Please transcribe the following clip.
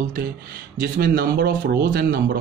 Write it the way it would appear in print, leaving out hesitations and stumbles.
बोलते हैं, जिसमें number of rows and number